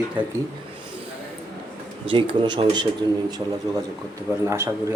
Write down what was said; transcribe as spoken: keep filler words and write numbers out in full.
থাকি। যে কোনো সমস্যার জন্য ইনশাল্লাহ যোগাযোগ করতে পারেন। আশা করি।